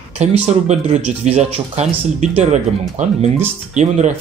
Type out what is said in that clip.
ከሚሰሩበት ድርጅት ቪዛቸው cancel ቢደረግም እንኳን መንግስት የመኖሪያ